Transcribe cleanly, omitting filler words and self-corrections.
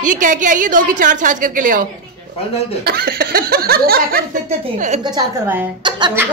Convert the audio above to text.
ये कह के आइए 2 की 4 छाछ करके ले आओ। दो पैकेट इतने थे, उनका 4 करवाया है।